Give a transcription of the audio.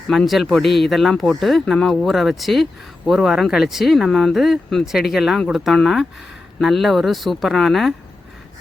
மஞ்சள் பொடி இதெல்லாம் போட்டு நம்ம ஊற வச்சு ஒரு வாரம் கழித்து நம்ம வந்து செடிகள்லாம் கொடுத்தோன்னா நல்ல ஒரு சூப்பரான.